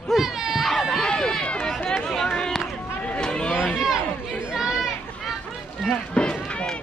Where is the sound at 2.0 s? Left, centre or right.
Centre.